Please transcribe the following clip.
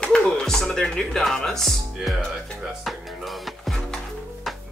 Ooh, some of their new Damas. Yeah, I think that's their new Nami.